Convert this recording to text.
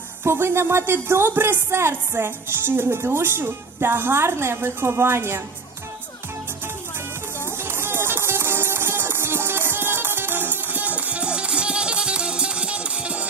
Повинна мати добре серце, щиру душу та гарне виховання.